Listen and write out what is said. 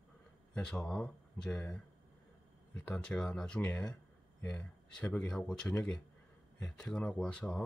해서 이제 일단 제가 나중에 새벽에 하고 저녁에 퇴근하고 와서.